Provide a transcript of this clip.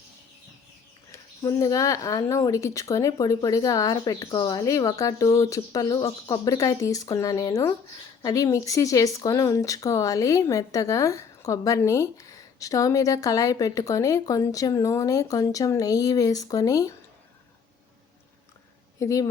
ముందుగా అన్నం ఉడికించుకొని పొడి పొడిగా ఆరబెట్టుకోవాలి. ఒక 2 చిప్పలు ఒక కొబ్బరికాయ తీసుకున్నా నేను, అది మిక్సీ చేసుకొని ఉంచుకోవాలి మెత్తగా కొబ్బరిని. స్టవ్ మీద కళాయి పెట్టుకొని కొంచెం నూనె కొంచెం నెయ్యి వేసుకొని ఇది.